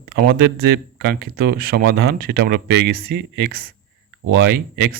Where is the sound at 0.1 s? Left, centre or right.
Right.